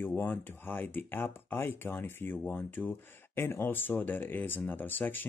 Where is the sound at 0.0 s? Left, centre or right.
Left.